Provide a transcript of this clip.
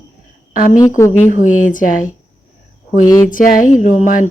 আমি কবি হয়ে যাই, হয়ে যাই রোমান্টিক।